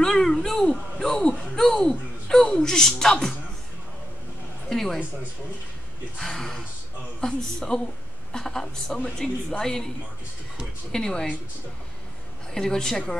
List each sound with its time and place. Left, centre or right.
0.0 s a woman's voice: centre
1.9 s a woman's voice: centre
4.6 s a woman's voice: centre
6.1 s a woman's voice: centre
10.9 s a woman's voice: centre
12.5 s a woman's voice: centre